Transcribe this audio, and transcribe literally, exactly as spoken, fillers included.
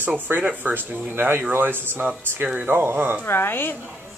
So afraid at first, and you, now you realize it's not scary at all, huh? Right?